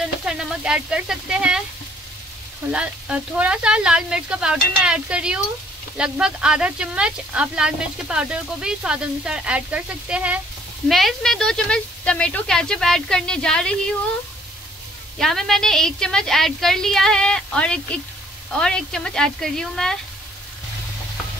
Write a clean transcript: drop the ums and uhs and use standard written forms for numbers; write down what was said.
अनुसार नमक ऐड कर सकते हैं। थोड़ा सा लाल मिर्च का पाउडर मैं ऐड कर रही हूँ, लगभग आधा चम्मच। आप लाल मिर्च के पाउडर को भी स्वाद अनुसार ऐड कर सकते हैं। मैं इसमें 2 चम्मच tomato ketchup add करने जा रही हूँ। यहाँ पे मैंने 1 चम्मच ऐड कर लिया है और एक चम्मच ऐड कर रही हूँ मैं।